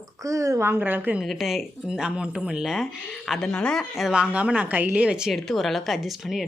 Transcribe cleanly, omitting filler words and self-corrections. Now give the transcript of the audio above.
வாங்குற அளவுக்கு எங்ககிட்ட இந்த அமௌண்ட்டும் இல்லை. அதனால் அதை வாங்காமல் நான் கையிலே வச்சு எடுத்து ஓரளவுக்கு அட்ஜஸ்ட் பண்ணி.